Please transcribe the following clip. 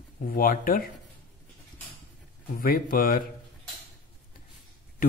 Water vapor.